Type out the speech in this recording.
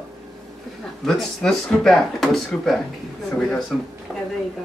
Let's scoot back. Let's scoot back. So we have some. Yeah, there you go.